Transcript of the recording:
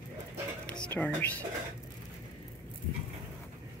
Stars.